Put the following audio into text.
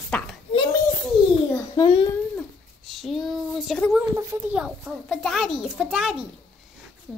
Stop. Let me see. No, no, no, no. Shoes. You're gonna ruin the video. For Daddy. It's for Daddy.